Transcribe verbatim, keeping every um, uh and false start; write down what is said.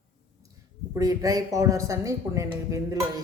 ఇప్పుడు ఈ dry powders అన్నీ ఇప్పుడు నేను ఇందులో.